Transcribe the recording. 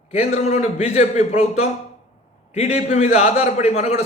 కేంద్రంలోని బీజేపీ ప్రభుత్వం టీడీపీ మీద ఆధారపడి మనుగడ.